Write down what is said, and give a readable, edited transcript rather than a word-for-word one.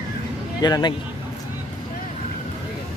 Jalan lagi.